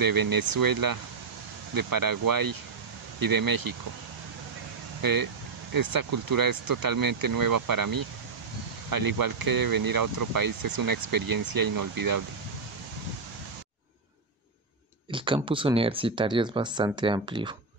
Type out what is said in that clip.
De Venezuela, de Paraguay y de México. Esta cultura es totalmente nueva para mí, al igual que venir a otro país es una experiencia inolvidable. El campus universitario es bastante amplio.